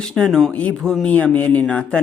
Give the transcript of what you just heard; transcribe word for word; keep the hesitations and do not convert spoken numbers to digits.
ಕೃಷ್ಣನು ಈ ಭೂಮಿಯ ಮೇಲಿನ.